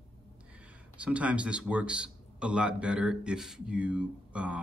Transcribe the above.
Sometimes this works a lot better if you